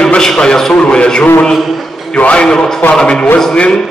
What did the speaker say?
المشفى يصول ويجول، يعاين الأطفال من وزن.